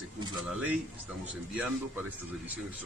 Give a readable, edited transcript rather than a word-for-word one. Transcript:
Se cumpla la ley, estamos enviando para esta revisión.